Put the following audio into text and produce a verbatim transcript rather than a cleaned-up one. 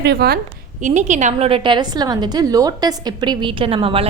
Everyone, இன்றைக்கி நம்மளோட டெரஸில் வந்துட்டு லோட்டஸ் எப்படி வீட்டில் நம்ம வள.